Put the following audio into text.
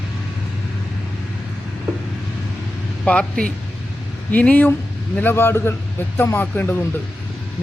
Party ഇനിയും നിലപാടുകൾ വ്യക്തമാക്കേണ്ടതുണ്ട്.